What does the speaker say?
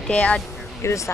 Dad, it is the